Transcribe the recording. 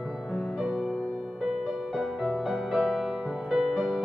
(no speech)